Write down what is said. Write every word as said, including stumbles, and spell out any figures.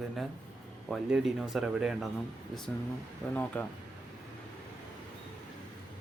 പിന്നെ വലിയ dinosaur എവിടെയുണ്ടെന്നും just ഒന്ന് പോയി നോക്കാം.